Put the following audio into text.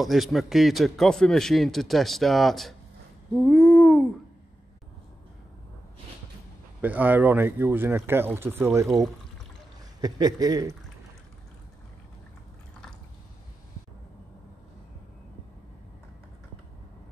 Got this Makita coffee machine to test out. Woo! Bit ironic using a kettle to fill it up.